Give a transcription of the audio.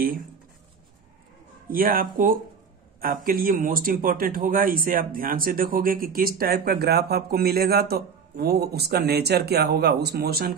यह आपके लिए मोस्ट इंपॉर्टेंट होगा। इसे आप ध्यान से देखोगे कि किस टाइप का ग्राफ आपको मिलेगा तो वो उसका नेचर क्या होगा, उस मोशन।